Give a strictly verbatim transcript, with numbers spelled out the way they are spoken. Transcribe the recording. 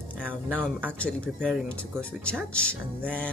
Um, now I'm actually preparing to go to church, and then.